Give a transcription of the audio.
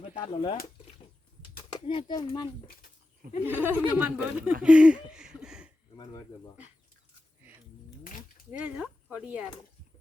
ไปตัดหรอแล้ว เนี่ยต้นมัน น้ำมันเบิด น้ำมันเบิดเลยบ่ เนี่ยเนาะพอเรียน